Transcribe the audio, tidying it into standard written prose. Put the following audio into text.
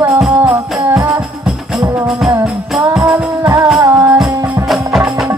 Barakah kullu man shalla alaihi.